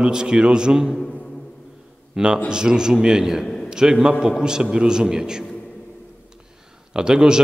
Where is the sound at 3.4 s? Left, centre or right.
Centre.